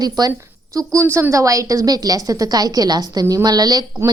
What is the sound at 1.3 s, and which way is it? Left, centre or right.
A woman's voice, right.